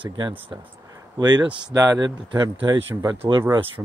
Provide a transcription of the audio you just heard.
against us. Lead us not into temptation, but deliver us from